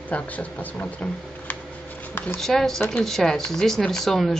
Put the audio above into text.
Так, сейчас посмотрим. Отличаются, отличаются. Здесь нарисованы